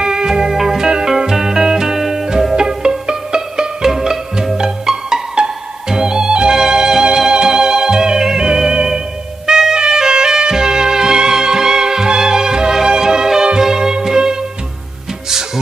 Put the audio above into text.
(no speech)